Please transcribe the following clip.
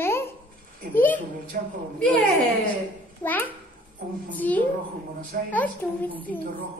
En el sur del Chaco, donde Bien. Un puntito rojo en Buenos Aires, un puntito rojo.